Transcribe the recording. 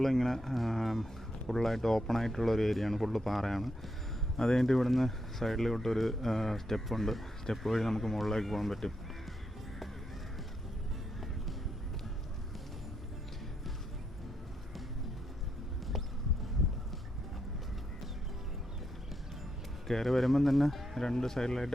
ഇങ്ങനെ ഫുള്ളായിട്ട് ഓപ്പണായിട്ടുള്ളൊരു ഏരിയയാണ്, ഫുള്ള് പാറയാണ്. അത് കഴിഞ്ഞിട്ട് ഇവിടുന്ന് സൈഡിലോട്ടൊരു സ്റ്റെപ്പുണ്ട്. സ്റ്റെപ്പ് വഴി നമുക്ക് മുകളിലേക്ക് പോകാൻ പറ്റും. കയറി വരുമ്പം തന്നെ രണ്ട് സൈഡിലായിട്ട്.